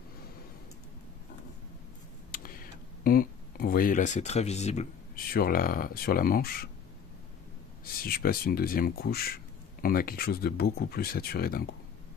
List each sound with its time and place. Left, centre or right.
2.3 s speech: left
7.8 s speech: left